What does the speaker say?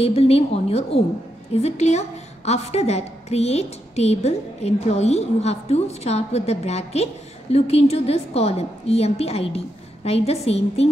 Table name on your own. Is it clear? After that, create table employee. You have to start with the bracket. Look into this column EMPID. Write the same thing.